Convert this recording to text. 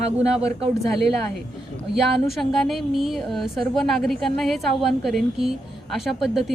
हा गुन्हा वर्कआउट झालेला आहे. या अनुषंगाने मी सर्व नागरिकांना हेच आवाहन करेन की अशा पद्धतीने.